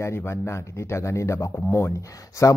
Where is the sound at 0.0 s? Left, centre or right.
Left.